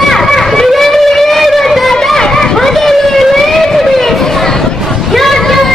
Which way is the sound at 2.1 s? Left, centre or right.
Centre.